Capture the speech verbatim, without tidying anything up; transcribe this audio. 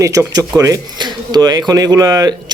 চকচক করে। তো এখন এগুলা।